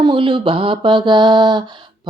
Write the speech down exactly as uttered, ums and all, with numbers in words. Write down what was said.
బాపగా.